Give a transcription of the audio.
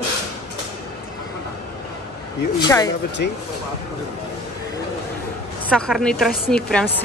Чай. Сахарный тростник прям.